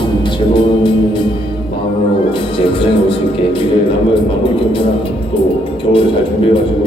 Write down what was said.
즐거운 마음으로 이제 구장에 올 수 있게. 이제 남은 마무리 캠프랑 또 겨울을 잘 준비해가지고.